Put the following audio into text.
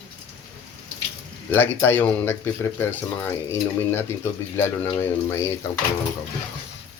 Lagi tayong nagpe-prepare sa mga inumin nating tubig, lalo na ngayon mainit ang panahon, Kaoblaw.